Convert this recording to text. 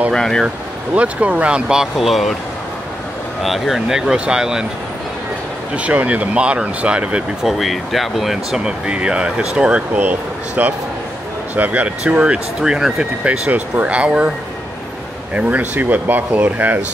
Around here. But let's go around Bacolod here in Negros Island, just showing you the modern side of it before we dabble in some of the historical stuff. So I've got a tour. It's 350 pesos per hour, and we're gonna see what Bacolod has.